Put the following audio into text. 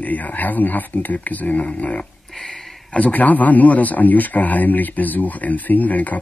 Eher herrenhaften Typ gesehen haben. Naja. Also klar war nur, dass Anjuschka heimlich Besuch empfing, wenn